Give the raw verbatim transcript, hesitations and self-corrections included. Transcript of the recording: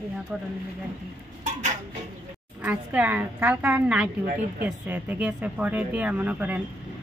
ইহা করণের লেগে আর কি। আজকে কালকার নাইট ডিউটি গেছে, তো গেছে পরে দিয়ে মনে করেন।